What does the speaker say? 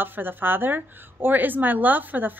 For the Father, or is my love for the